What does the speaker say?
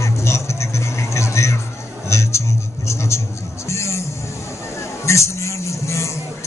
Pllakët e keramikës, derë dhe çantat për 700 nxënës. Mirë se na erdhët në.